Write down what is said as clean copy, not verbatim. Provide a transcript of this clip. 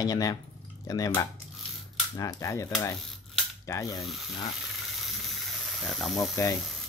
Nha anh em, cho anh em bật. Đó, trả về tới đây, trả về đó, hoạt động ok.